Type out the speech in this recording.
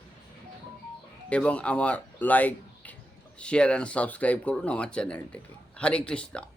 এবং আমার like, share and subscribe করুন আমার চ্যানেলটিকে। হরে কৃষ্ণ।